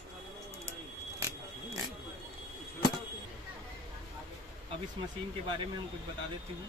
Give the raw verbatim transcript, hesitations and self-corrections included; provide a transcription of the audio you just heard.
अब इस मशीन के बारे में हम कुछ बता देते हैं।